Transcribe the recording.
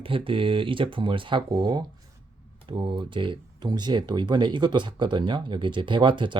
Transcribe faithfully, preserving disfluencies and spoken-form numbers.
패드 이 제품을 사고 또 이제 동시에 또 이번에 이것도 샀거든요. 여기 이제 백 와트짜리.